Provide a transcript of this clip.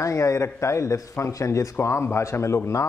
या erectile dysfunction, जिसको आम भाषा में लोग ना।